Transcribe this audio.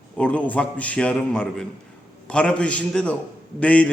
Orada ufak bir şiarım var benim. Para peşinde de değilim.